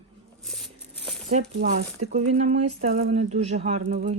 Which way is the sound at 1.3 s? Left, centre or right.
Right.